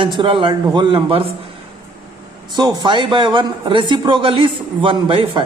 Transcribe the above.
Natural and whole numbers. So 5 by 1 reciprocal is 1 by 5.